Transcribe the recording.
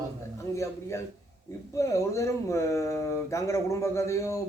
அங்கே அப்படியா. இப்போ ஒரு தரம் தங்களோட குடும்ப கதையோ.